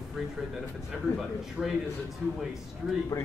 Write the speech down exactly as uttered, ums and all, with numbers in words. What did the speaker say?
Free trade benefits everybody. Trade is a two-way street.